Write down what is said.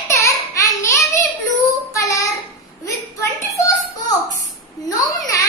And navy blue color with 24 spokes, known